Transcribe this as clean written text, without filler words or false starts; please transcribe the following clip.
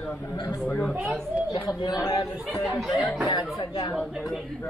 בחתונה. בהצגה.